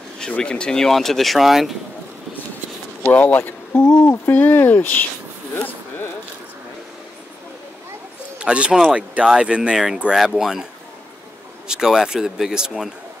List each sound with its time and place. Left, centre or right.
0.4 s speech: centre
3.1 s speech: left
8.4 s speech: centre